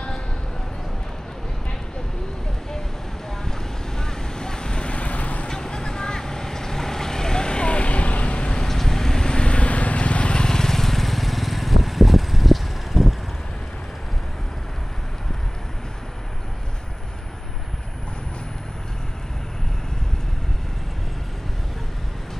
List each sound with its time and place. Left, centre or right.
4.0 s vehicle: left
4.9 s vehicle: left
5.5 s vehicle: left
8.6 s vehicle: centre; by 10.3 s left
10.3 s vehicle: left; by 13.1 s centre